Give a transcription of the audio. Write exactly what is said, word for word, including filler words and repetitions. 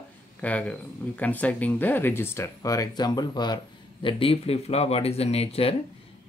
uh, constructing the register. For example, for the D flip-flop, what is the nature?